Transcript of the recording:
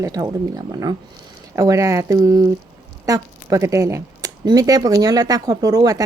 လဲၤထီၣ်အိၣ်တမံၤလီၤမ့ၢ်နီၤ. အဝဲဒၣ်သု တၢ်ပကတဲလဲၣ် နမ့ၢ်တဲပှၤကညီလၢတၢ်ခီဖျိတအိၣ်ဘၣ် တၢ်